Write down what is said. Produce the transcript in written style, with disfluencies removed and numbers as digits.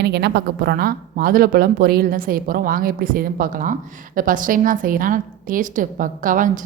எனக்கு என்ன பார்க்க போகிறோன்னா, மாதுளப்பழம் பொரியல் தான் செய்ய போகிறோம். வாங்க எப்படி செய்யுதுன்னு பார்க்கலாம். இதை ஃபஸ்ட் டைம் தான் செய்கிறேன். ஆனால் டேஸ்ட்டு பக்காவாக இருந்துச்சு.